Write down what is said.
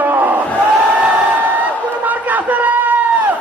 কোন মার্কা আছে রে?